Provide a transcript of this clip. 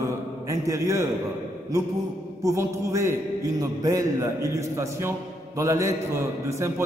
Intérieur, nous pouvons trouver une belle illustration dans la lettre de saint Paul.